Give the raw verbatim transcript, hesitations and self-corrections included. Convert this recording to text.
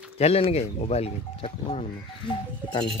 चलन गए मोबाइल के चक कोन हितां।